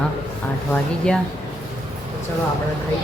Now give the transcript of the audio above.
8 વાગી ગયા. ચલો, આપણે ખાઈ.